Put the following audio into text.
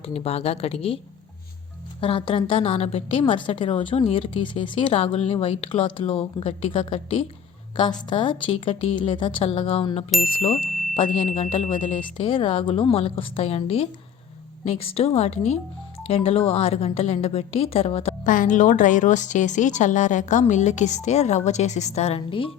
వాటిని బాగా కడిగి రాత్రంతా నానబెట్టి మరుసటి రోజు నీరు తీసేసి రాగుల్ని వైట్ క్లాత్లో గట్టిగా కట్టి కాస్త చీకటి లేదా చల్లగా ఉన్న ప్లేస్లో 15 గంటలు వదిలేస్తే రాగులు మొలకొస్తాయండి. నెక్స్ట్ వాటిని ఎండలో 6 గంటలు ఎండబెట్టి తర్వాత ప్యాన్లో డ్రై రోస్ట్ చేసి చల్లారాక మిల్లుకిస్తే రవ్వ చేసిస్తారండి.